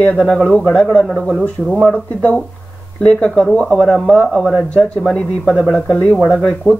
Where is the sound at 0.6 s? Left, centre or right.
Centre.